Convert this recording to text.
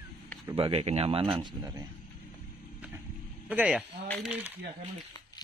Berbagai kenyamanan sebenarnya. Oke ya? Ini ya family.